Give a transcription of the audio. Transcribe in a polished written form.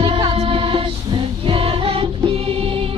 Delikatnie. Leśny piękni.